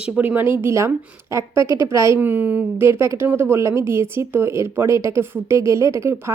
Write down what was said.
পরিমাণেই দিলাম, এক প্যাকেটে প্রায় 1.5 প্যাকেটের মতো বললামই দিয়েছি। তো এরপরে এটাকে ফুটে গেলে এটাকে।